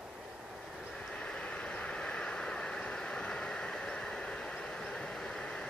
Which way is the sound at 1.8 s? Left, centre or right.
Centre.